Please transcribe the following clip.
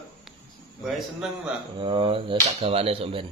Bae seneng lah. Oh, ya tak gawane sok ben.